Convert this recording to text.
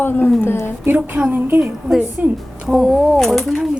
하는데. 이렇게 하는 게 훨씬 더 오. 얼굴 향기.